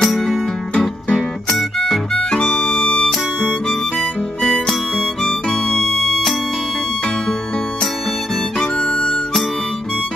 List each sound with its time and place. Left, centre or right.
0.0 s music: centre
1.8 s harmonica: centre
8.5 s music: left